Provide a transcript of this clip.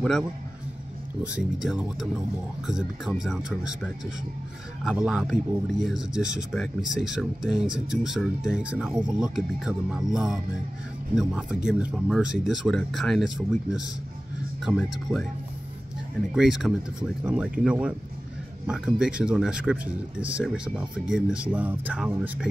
Whatever, you will see me dealing with them no more, because it becomes down to a respect issue. I've allowed people over the years to disrespect me, say certain things and do certain things, and I overlook it because of my love and, you know, my forgiveness, my mercy. This is where the kindness for weakness come into play and the grace come into play. I'm like, you know what? My convictions on that scripture is serious about forgiveness, love, tolerance, patience.